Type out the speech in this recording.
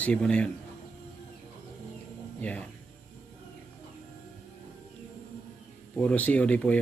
Resibo na yun. Yan. Puro COD po yun.